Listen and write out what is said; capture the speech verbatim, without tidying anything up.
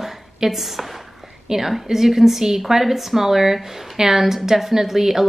It's, you know, as you can see, quite a bit smaller and definitely a